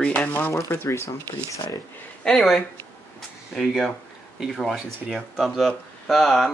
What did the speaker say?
And Modern Warfare 3, so I'm pretty excited. Anyway, there you go. Thank you for watching this video. Thumbs up. I'm